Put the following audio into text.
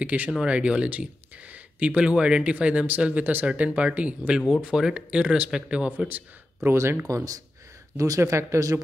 और ideology. People who identify themselves with a certain party will vote for it irrespective of its pros and cons. दूसरे factors जो